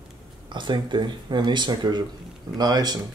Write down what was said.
I think these Senkos are nice and